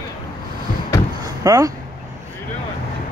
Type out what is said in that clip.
Huh? What are you doing?